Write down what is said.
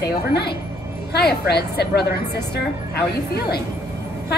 Stay overnight. Hiya, Fred, said brother and sister. How are you feeling?